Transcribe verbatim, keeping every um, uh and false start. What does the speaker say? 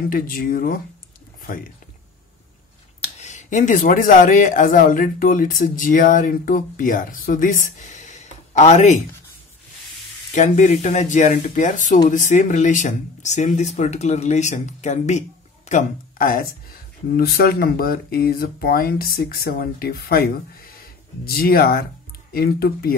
Zero five eight. In this, what is R A? As I already told, it's a G R into P R. So this R A can be written as G R into P R. So the same relation, same this particular relation can be come as Nusselt number is zero point six seven five G R into P.